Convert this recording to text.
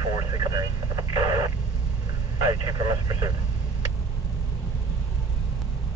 469. Alright, Chief, for Mr. Pursuit.